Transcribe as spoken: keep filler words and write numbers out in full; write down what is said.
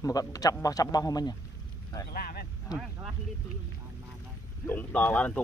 មកគាត់ចាប់បោះចាប់បោះមកមិញ ទុំដល់បាន។